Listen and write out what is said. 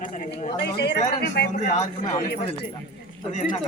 அது வந்து பேரண்ட்ஸ் வந்து யாருக்குமே அழைப்பதில்லை. அது என்ன?